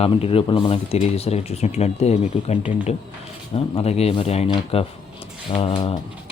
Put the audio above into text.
Commentary రూపంలో మనకి తెలియజేశారు. ఇక్కడ చూసినట్లయితే మీకు కంటెంట్, అలాగే మరి ఆయన యొక్క.